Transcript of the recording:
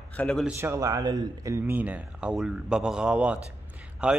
خل أقول لك شغله على المينا أو الببغاوات. هاي.